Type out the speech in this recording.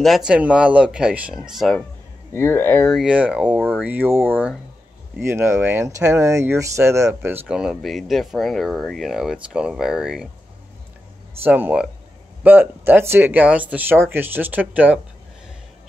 That's in my location. So your area or your, you know, antenna, your setup is going to be different, or, you know, it's going to vary somewhat. But that's it, guys. The shark is just hooked up.